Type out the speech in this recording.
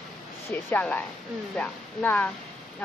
写下来，这样。那。